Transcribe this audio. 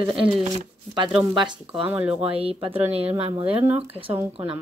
El patrón básico, vamos, luego hay patrones más modernos que son con